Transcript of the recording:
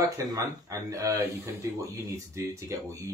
Working, man, and you can do what you need to do to get what you